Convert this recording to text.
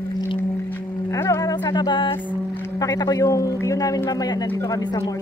Araw-araw sa labas. Pakita ko yung view namin mamaya. Nandito kami sa mall.